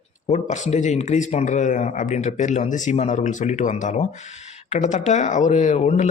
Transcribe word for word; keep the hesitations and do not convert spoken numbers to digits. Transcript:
Vote பர்சன்டேஜை increase பண்ணுற அப்படின்ற பேரில் வந்து சீமான் அவர்கள் சொல்லிட்டு வந்தாலும், கிட்டத்தட்ட அவர் ஒன்று.